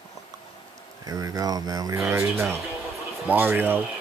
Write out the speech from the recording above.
Here we go, man. We already know. Mario.